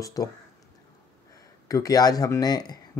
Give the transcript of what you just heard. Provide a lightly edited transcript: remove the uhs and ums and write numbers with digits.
दोस्तों, क्योंकि आज हमने।